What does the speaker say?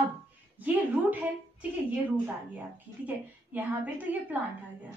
अब ये रूट है, ठीक है, ये रूट आ गई आपकी, ठीक है, यहाँ पे तो ये प्लांट आ गया।